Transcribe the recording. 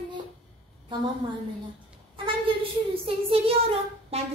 Tamam Marmela. Tamam, görüşürüz. Seni seviyorum. Ben de.